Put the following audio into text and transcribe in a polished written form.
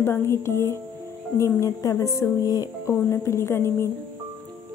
බං හිටියේ. නිම්නෙත් පැවසූයේ ඔවුන්ව පිළිගනිමින්.